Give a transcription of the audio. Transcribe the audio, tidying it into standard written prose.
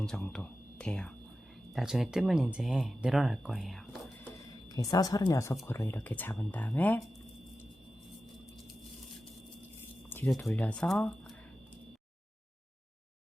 정도 돼요. 나중에 뜨면 이제 늘어날 거예요. 그래서 36코를 이렇게 잡은 다음에 뒤로 돌려서.